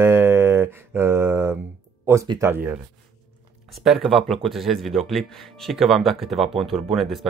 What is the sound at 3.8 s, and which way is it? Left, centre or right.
Speech, centre.